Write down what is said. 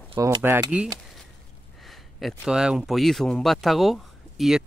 Podemos ver aquí, esto es un pollizo, un vástago, y